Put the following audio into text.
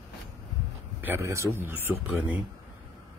Puis après ça, vous vous surprenez.